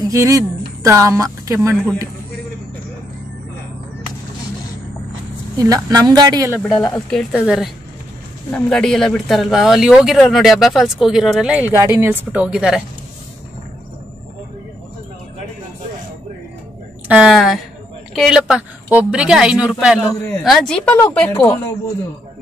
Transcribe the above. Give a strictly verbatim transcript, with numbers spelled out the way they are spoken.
ಗಿರಿಧಾಮ ಕೆಮ್ಮಣ್ಣುಗುಂಡಿ. ಇಲ್ಲ, ನಮ್ ಗಾಡಿ ಎಲ್ಲ ಬಿಡಲ್ಲ, ಅಲ್ಲಿ ಕೇಳ್ತಾ ಇದಾರೆ. ನಮ್ ಗಾಡಿ ಎಲ್ಲ ಬಿಡ್ತಾರಲ್ವಾ. ಅಲ್ಲಿ ಹೋಗಿರೋರು ನೋಡಿ, ಅಬ್ಬಾ ಫಾಲ್ಸ್ಗೆ ಹೋಗಿರೋರೆಲ್ಲ ಇಲ್ಲಿ ಗಾಡಿ ನಿಲ್ಸ್ಬಿಟ್ಟು ಹೋಗಿದ್ದಾರೆ. ಹಾ ಕೇಳಪ್ಪ, ಒಬ್ರಿಗೆ ಐನೂರು ರೂಪಾಯಿ ಅಲ್ಲೋ. ಹಾ, ಜೀಪಲ್ಲಿ ಹೋಗ್ಬೇಕು. ಹೋಗ್ಬೋದು.